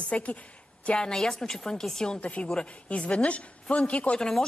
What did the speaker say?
Всеки. Тя е наясно, че Фънки е силната фигура. Изведнъж Фънки, който не може